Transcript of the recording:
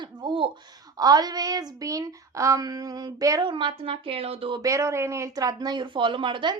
Who always been ಬೇರೆಯವ್ರ ಮಾತನ್ನ ಕೇಳೋದು, ಬೇರೆಯವ್ರು ಏನು ಹೇಳ್ತಾರೆ ಅದನ್ನ ಇವ್ರು ಫಾಲೋ ಮಾಡೋದು.